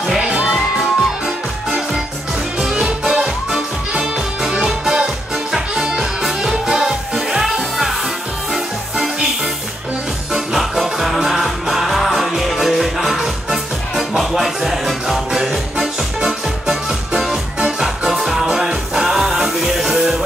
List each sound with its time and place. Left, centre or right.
0.5 s music: centre
8.9 s music: centre
10.3 s music: centre
17.8 s music: centre